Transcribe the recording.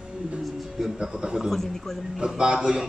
Yun, takot ako doon. Ako din, hindi ko alam. Pag bago yung